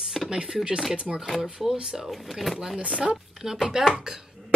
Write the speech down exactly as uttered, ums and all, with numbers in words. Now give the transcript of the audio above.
My food just gets more colorful, so we're gonna blend this up and I'll be back.